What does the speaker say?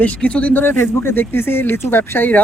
বেশ কিছুদিন ধরে ফেসবুকে দেখতেছি লিচু ব্যবসায়ীরা।